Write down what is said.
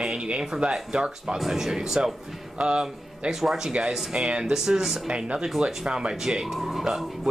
And you aim for that dark spot that I showed you. So, thanks for watching, guys, and this is another glitch found by Jake.